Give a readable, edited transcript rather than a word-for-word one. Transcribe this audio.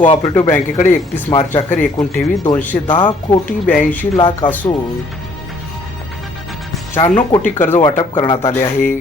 Cooperative बँकेकडे 31 मार्च अखेर एकूण ठेवी 210 कोटी 82 लाख असून 96 कोटी कर्ज वाटप करण्यात आले आहे.